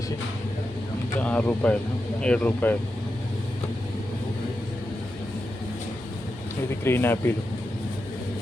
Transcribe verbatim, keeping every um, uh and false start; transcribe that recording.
ఇంకా ఆరు రూపాయలు, ఏడు రూపాయలు. ఇది గ్రీన్ యాపిల్.